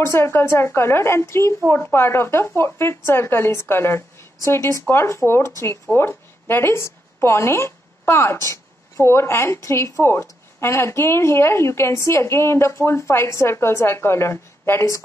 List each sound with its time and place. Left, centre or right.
0.0 s a woman's voice: left